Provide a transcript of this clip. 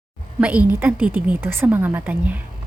Mainit ang titig nito sa mga mata niya.